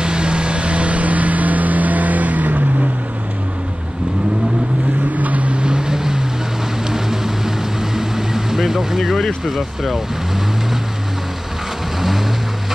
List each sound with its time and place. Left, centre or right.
0.0 s vehicle: right
5.1 s boat: right
5.5 s boat: right
6.9 s vehicle: centre
9.5 s speech: centre